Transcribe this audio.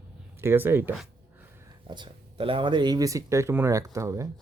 ঠিক আছে, এইটা। আচ্ছা, তাহলে আমাদের এই বেসিকটা একটু মনে রাখতে হবে।